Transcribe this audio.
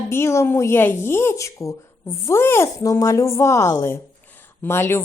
Білому яєчку весну малювали.